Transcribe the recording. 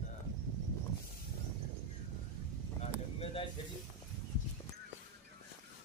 நான் எங்கே தான் சரி.